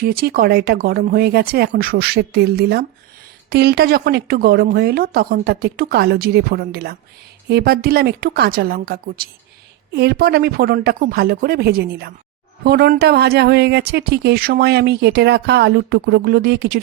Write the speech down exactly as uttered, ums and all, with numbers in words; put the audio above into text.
দিয়েছি, কড়াইটা গরম হয়ে গেছে, এখন সর্ষের তেল দিলাম। তেলটা যখন একটু গরম হয়ে এলো তখন তাতে একটু কালো জিরে ফোড়ন দিলাম। এবার দিলাম একটু কাঁচা লঙ্কা কুচি। এরপর আমি ফোড়নটা খুব ভালো করে ভেজে নিলাম। ফোড়নটা ভাজা হয়ে গেছে। ঠিক এই সময় আমি কেটে রাখা আলুর টুকরোগুলো দিয়ে কিছু।